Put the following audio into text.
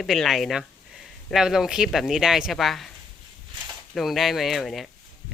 เป็นไรเนาะ เราลงคลิปแบบนี้ได้ใช่ปะ ลงได้ไหมอะวันเนี้ย